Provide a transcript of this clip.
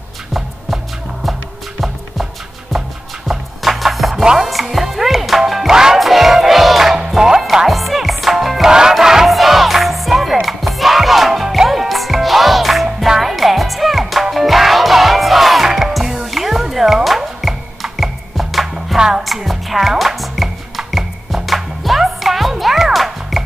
1, 2, 3. 1, 2, 3. 4, 5, 6. 4, 5, 6. 7, 7, 8, 8, 9 and 10. 9 and 10. Do you know how to count? Yes, I know.